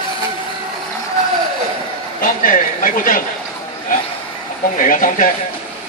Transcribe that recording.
三車米國張，係啊，阿東嚟嘅三車。